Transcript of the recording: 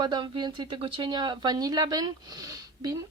Wkładam więcej tego cienia Vanilla Bean.